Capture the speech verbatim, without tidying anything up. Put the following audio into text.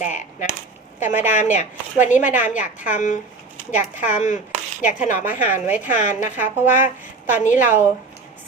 ดดนะ แต่มาดามเนี่ย วันนี้มาดามอยากทำอยากทำอยากถนอมอาหารไว้ทานนะคะ เพราะว่าตอนนี้เรา